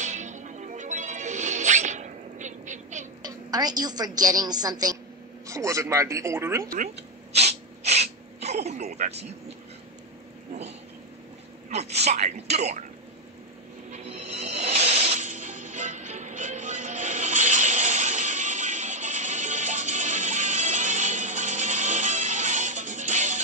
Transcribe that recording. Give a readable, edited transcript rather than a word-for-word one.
Aren't you forgetting something? Was it my deodorant? Oh, no, that's you. Fine, get on.